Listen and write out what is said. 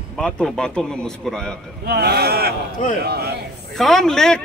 बातों बातों में मुस्कुराया कर। काम ले।